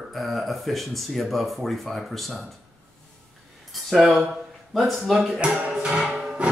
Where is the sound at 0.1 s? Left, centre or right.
Centre.